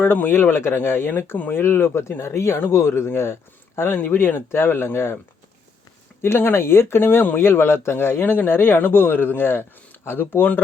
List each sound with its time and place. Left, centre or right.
0.0 s speech: left
3.9 s speech: left
6.2 s speech: left